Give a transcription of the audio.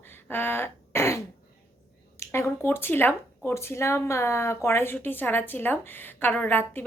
এখন করছিলাম কড়াইশুঁটি ছাড়াচ্ছিলাম, কারণ।